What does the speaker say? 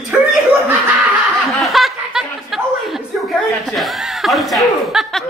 To you! Oh wait, is he okay? Gotcha. Heart attack.